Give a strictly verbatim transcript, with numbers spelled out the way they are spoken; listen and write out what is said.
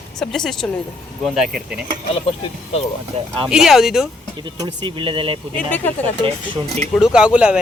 ಸಬ್ಜೆ ಎಷ್ಟು ಚಲೋ ಇದು. ಗೋಂದ್ ಹಾಕಿರ್ತೀನಿ. ಅಲ್ಲ, ಫಸ್ಟ್ ಇದು ತಗೊಳ್ಳುವ. ಮತ್ತೆ ಆಮ್ಲ. ಇದು ಯಾವ್ದು ಇದು? ಇದು ತುಳಸಿ, ವೀಳ್ಯದೆಲೆ, ಪುದೀನ, ಇದು ಬೇಕಾಗ್ತದ? ಬಿಲ್ಪತ್ರೆ, ಶುಂಠಿ. ಕುಡುಕಾಗುಲ್ಲ.